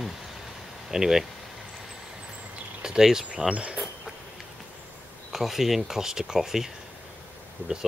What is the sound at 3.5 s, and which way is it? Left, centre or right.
Speech, right.